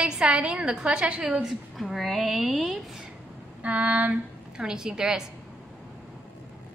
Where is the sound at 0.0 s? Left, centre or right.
Centre.